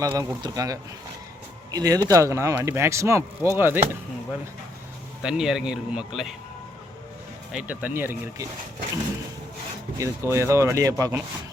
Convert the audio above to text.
தான் கொடுத்துருக்காங்க. இது எதுக்காகனா வண்டி மேக்ஸிமம் போகாது. பாருங்க, தண்ணி இறங்கி இருக்கு மக்களே, லைட்டாக தண்ணி இறங்கியிருக்கு. இதுக்கு ஏதோ ஒரு வழியை பார்க்கணும்.